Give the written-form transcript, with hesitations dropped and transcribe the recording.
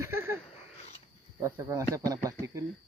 Pas Kang Asep kena plastikeun.